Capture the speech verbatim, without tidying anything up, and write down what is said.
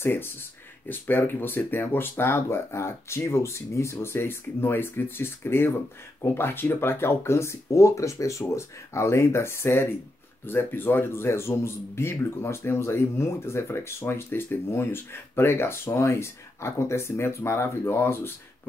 Espero que você tenha gostado. Ativa o sininho, se você não é inscrito, se inscreva, compartilha para que alcance outras pessoas. Além da série, dos episódios, dos resumos bíblicos, nós temos aí muitas reflexões, testemunhos, pregações, acontecimentos maravilhosos.